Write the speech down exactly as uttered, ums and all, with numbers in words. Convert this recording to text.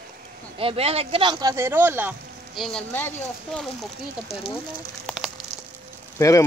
En vez de gran cacerola, en el medio solo un poquito, pero uno. Pero.